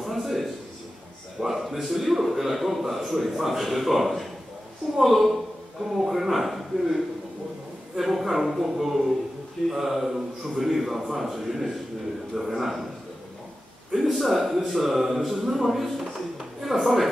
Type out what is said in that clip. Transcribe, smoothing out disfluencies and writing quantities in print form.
Francés. Bueno, nese libro ela conta a súa infancia letona. Un modo como Renan, quere evocar un pouco o souvenir da infancia, jeunesse de Renan. En nesas memorias, ela fala.